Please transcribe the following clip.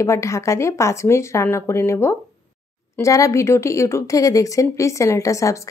এবার ঢাকা দিয়ে 5 মিনিট রান্না করে নেব। যারা ভিডিওটি ইউটিউব থেকে দেখছেন প্লিজ চ্যানেলটা সাবস্ক্রাইব।